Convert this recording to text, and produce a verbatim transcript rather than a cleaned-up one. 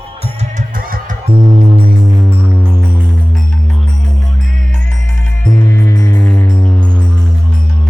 (no speech)